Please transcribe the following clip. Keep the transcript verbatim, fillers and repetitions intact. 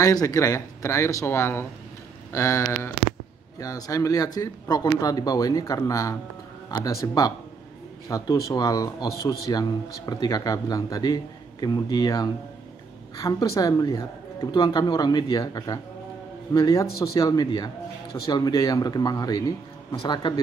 Terakhir saya kira ya, terakhir soal eh, ya saya melihat sih pro kontra di bawah ini karena ada sebab. Satu soal otsus yang seperti kakak bilang tadi, kemudian hampir saya melihat, kebetulan kami orang media kakak, melihat sosial media, sosial media yang berkembang hari ini, masyarakat di